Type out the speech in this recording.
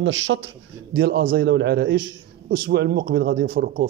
الشطر ديال أزايلة والعرائش الأسبوع المقبل غادي نفرقوه.